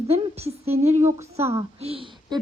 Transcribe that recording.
Mi pislenir yoksa?